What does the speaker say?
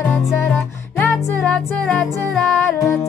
Da da da da da da da.